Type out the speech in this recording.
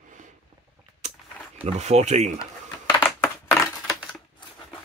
Number 14.